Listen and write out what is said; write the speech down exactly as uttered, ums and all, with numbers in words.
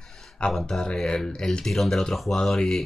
aguantar el, el tirón del otro jugador y,